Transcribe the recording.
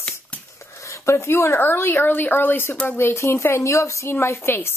But if you were an early, early, early Super Ugly 18 fan, you have seen my face.